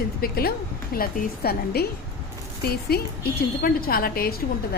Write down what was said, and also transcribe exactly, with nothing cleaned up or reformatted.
చింతపిక్కలు ఇలా తీస్తానండి. తీసి ఈ చింతపండు చాలా టేస్ట్గా ఉంటుంది.